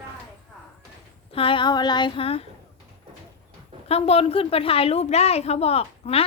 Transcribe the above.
ถ่ายเอาอะไรคะ ข้างบนขึ้นไปถ่ายรูปได้เขาบอกนะ